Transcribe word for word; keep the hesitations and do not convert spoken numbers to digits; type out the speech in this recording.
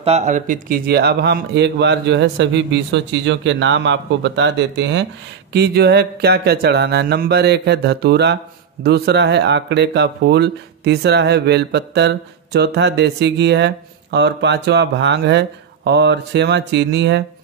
अर्पित कीजिए। अब हम एक बार जो है सभी बीसों चीज़ों के नाम आपको बता देते हैं कि जो है क्या क्या चढ़ाना है। नंबर एक है धतूरा, दूसरा है आंकड़े का फूल, तीसरा है बेलपत्तर, चौथा देसी घी है और पांचवा भांग है और छठवां चीनी है।